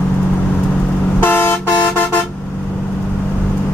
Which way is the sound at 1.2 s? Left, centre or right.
Left.